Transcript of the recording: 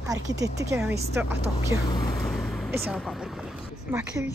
Architetti che abbiamo visto a Tokyo. E siamo qua per quello. Ma che